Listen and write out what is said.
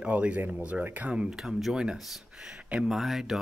All these animals are like, come, come join us. And my dog.